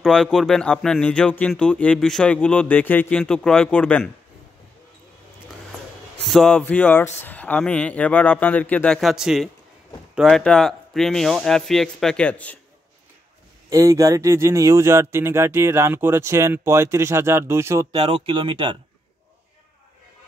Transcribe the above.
ক্রয় করবেন, আপনি নিজেও কিন্তু এই বিষয়গুলো দেখেই কিন্তু ক্রয় করবেন। সো ভিউয়ার্স, আমি এবার আপনাদেরকে দেখাচ্ছি Toyota Premio FEX package. এই গাড়িটি যিনি ইউজার তিনি গাড়িটি রান করেছেন 35,213 কিলোমিটার।